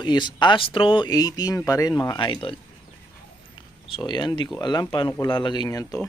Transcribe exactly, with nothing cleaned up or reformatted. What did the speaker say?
Is Astro eighteen pa rin mga idol. So ayan, di ko alam paano ko lalagay niyan to.